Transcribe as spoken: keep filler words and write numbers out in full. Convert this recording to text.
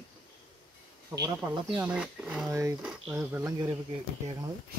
അപ്പോൾ കുറേ പള്ളത്തിയാണ് വെള്ളം കയറിയപ്പോൾ കിട്ടിയേക്കണത്.